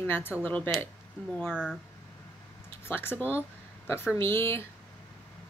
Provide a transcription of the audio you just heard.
That's a little bit more flexible. But for me,